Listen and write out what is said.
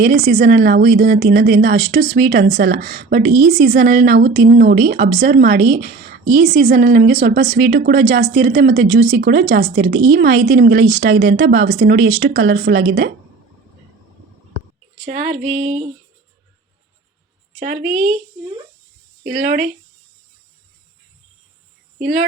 ಬೇರೆ ಸೀಸನಲ್ಲಿ ನಾವು ಇದನ್ನು ತಿನ್ನೋದ್ರಿಂದ ಅಷ್ಟು ಸ್ವೀಟ್ ಅನಿಸಲ್ಲ. ಬಟ್ ಈ ಸೀಸನಲ್ಲಿ ನಾವು ತಿಂದು ನೋಡಿ, ಅಬ್ಸರ್ವ್ ಮಾಡಿ. ಈ ಸೀಸನಲ್ಲಿ ನಮಗೆ ಸ್ವಲ್ಪ ಸ್ವೀಟು ಕೂಡ ಜಾಸ್ತಿ ಇರುತ್ತೆ ಮತ್ತು ಜ್ಯೂಸಿ ಕೂಡ ಜಾಸ್ತಿ ಇರುತ್ತೆ. ಈ ಮಾಹಿತಿ ನಿಮಗೆಲ್ಲ ಇಷ್ಟ ಆಗಿದೆ ಅಂತ ಭಾವಿಸ್ತೀನಿ. ನೋಡಿ, ಎಷ್ಟು ಕಲರ್ಫುಲ್ ಆಗಿದೆ. ಚಾರ್ವಿ, ಚಾರ್ವಿ, ಇಲ್ಲಿ ನೋಡಿ, ಇಲ್ಲಿ ನೋಡಿ.